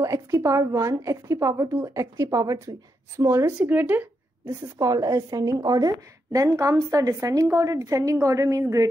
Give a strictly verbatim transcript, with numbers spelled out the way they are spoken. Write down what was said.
X की power one, x की power to, x की power three, smaller से greater, this is called ascending order. Then comes the descending order. Descending order means greater.